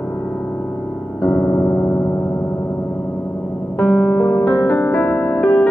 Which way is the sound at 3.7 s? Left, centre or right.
Left.